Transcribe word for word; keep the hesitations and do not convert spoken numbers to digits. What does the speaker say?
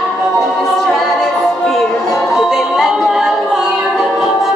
In the stratosphere, could they lend an ear?